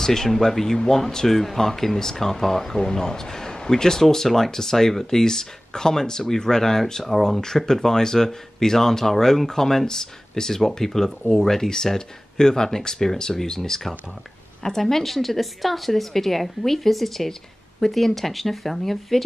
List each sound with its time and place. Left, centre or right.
0.0 s a woman's voice: centre